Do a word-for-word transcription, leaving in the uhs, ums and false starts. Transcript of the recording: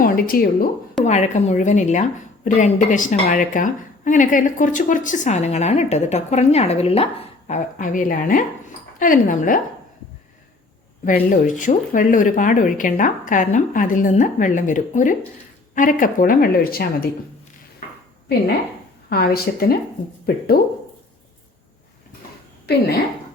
ക്വാണ്ടിറ്റിയേ ഉള്ളൂ. വാഴക്ക മുഴുവനില്ല, ഒരു രണ്ട് കഷ്ണം വാഴക്ക, അങ്ങനെയൊക്കെ അതിൽ കുറച്ച് കുറച്ച് സാധനങ്ങളാണ് ഇട്ടത് കേട്ടോ. കുറഞ്ഞ അളവിലുള്ള അവിയലാണ്. അതിന് നമ്മൾ വെള്ളം ഒഴിച്ചു. വെള്ളം ഒരുപാട് ഒഴിക്കണ്ട, കാരണം അതിൽ നിന്ന് വെള്ളം വരും. ഒരു അരക്കപ്പോളം വെള്ളം ഒഴിച്ചാൽ മതി. പിന്നെ ആവശ്യത്തിന് ഉപ്പിട്ടു. പിന്നെ.